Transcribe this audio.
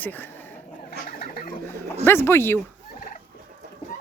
Цих. Без боїв.